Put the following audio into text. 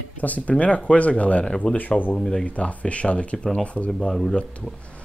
Então assim, primeira coisa, galera, eu vou deixar o volume da guitarra fechado aqui para não fazer barulho à toa.